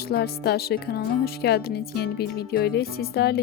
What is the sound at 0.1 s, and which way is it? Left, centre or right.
Speech, left.